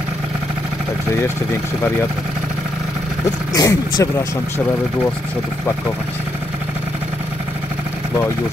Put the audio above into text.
Także jeszcze większy wariator. Przepraszam, trzeba by było z przodu wpakować. Bo już.